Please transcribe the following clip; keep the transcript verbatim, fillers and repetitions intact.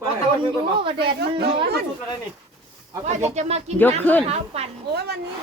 คนอยู่ว่าแดดมันร้อน ว่าจะจะมากิน ยกขึ้น น้ำมะพร้าวปั่น โอ้ยวันนี้